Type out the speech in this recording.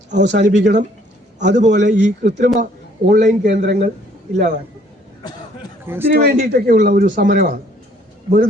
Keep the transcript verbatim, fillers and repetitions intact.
അവസാനിപ്പിക്കണം. അതുപോലെ ഈ കൃത്രിമ ഓൺലൈൻ കേന്ദ്രങ്ങൾ ഇല്ലാതാക്കണം. ഇതിനു വേണ്ടിയിട്ടൊക്കെയുള്ള ഒരു സമരമാണ്. വെറുതെ.